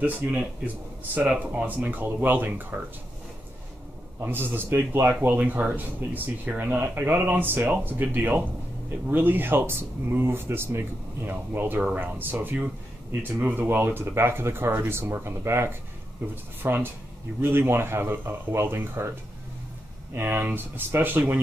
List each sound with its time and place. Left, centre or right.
0.0 s speech: right
4.2 s speech: right
20.2 s speech: right